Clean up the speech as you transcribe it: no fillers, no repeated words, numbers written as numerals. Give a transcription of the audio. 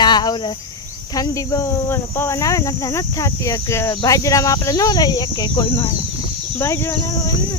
આ ઓલા ઠંડી બહુ, ઓલો પવન આવે ને એટલે નથી થતી. એક બાજરામાં આપણે ન રહીએ કે કોઈ માણસ બાજરો ના હોય.